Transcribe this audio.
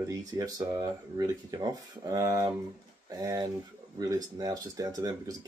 The ETFs are really kicking off, and really now it's just down to them because